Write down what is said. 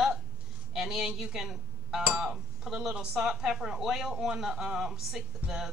Up, and then you can put a little salt, pepper, and oil on the